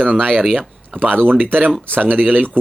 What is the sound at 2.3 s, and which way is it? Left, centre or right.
Speech, left.